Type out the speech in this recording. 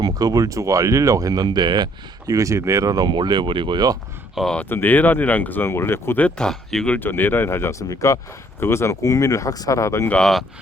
겁을 주고 알리려고 했는데 이것이 내란으로 몰려버리고요. 또 내란이라는 것은 원래 쿠데타, 이걸 좀 내란이 하지 않습니까? 그것은 국민을 학살하든가.